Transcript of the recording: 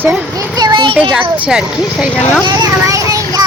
উল্টে যাচ্ছে আর কি, সেই জন্য।